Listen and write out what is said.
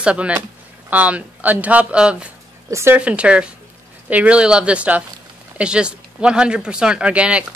Supplement. On top of the surf and turf, they really love this stuff. It's just 100% organic.